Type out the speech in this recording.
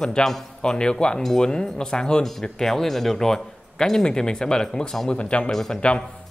Còn nếu các bạn muốn nó sáng hơn thì việc kéo lên là được rồi. Cá nhân mình thì mình sẽ bật ở cái mức 60%, 70%.